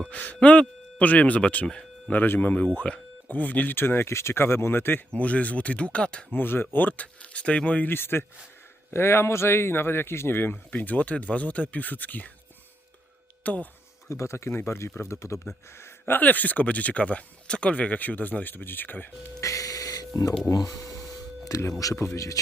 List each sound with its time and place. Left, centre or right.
0.1 s speech: centre
2.1 s speech: left
6.4 s speech: left
13.4 s speech: centre
14.1 s speech: left
15.8 s speech: left
19.4 s music: left
20.5 s speech: left